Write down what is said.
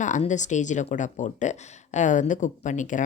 அந்த ஸ்டேஜில் கூட போட்டு வந்து குக் பண்ணிக்கிறேன்.